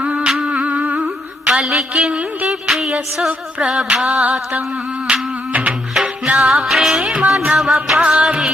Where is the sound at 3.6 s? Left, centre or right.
Centre.